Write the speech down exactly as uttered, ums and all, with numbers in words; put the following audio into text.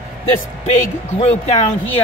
This big group down here.